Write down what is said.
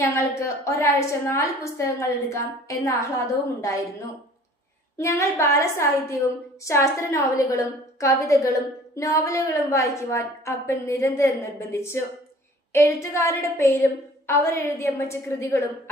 ഞങ്ങൾക്ക് ഒരാഴ്ച 4 പുസ്തകങ്ങൾ എടുക്കാം എന്ന ആഹ്ലാദവും ഉണ്ടായിരുന്നു. ഞങ്ങൾ ബാലസാഹിത്യവും ശാസ്ത്ര നോവലുകളും കവിതകളും നോവലുകളും വായിക്കുവാൻ അപ്പൻ നിരന്തരം നിർബന്ധിച്ചു. എഴുത്തുകാരുടെ പേരും അവർ എഴുതിയ മറ്റു കൃതികളും.